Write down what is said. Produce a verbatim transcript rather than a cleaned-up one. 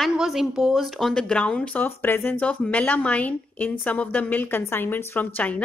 Was imposed on the grounds of presence of melamine in some of the milk consignments from China.